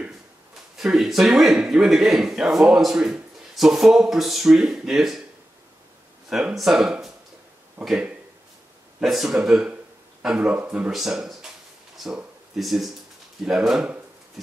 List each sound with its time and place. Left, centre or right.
0.7 s speech: centre
6.5 s speech: centre
7.8 s speech: right
9.0 s speech: centre
10.9 s speech: centre